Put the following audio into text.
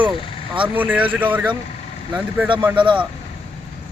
ఆర్మూర్ నియోజకవర్గం నందిపేట మండల.